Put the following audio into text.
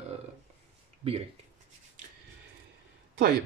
bearing. طيب.